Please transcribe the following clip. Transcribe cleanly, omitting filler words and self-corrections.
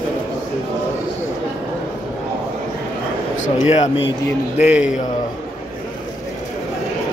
So yeah, I mean, at the end of the day,